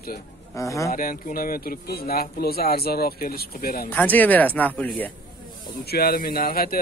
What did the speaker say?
Variantga unamay turibmiz. Naqd pul bo'lsa arzonroq kelishib qilib beramiz. Qanchaga berasiz naqd pulga? Hozir 3,5 ming narx.